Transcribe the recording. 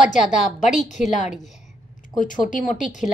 ज़्यादा बड़ी खिलाड़ी है, कोई छोटी मोटी खिलाड़ी।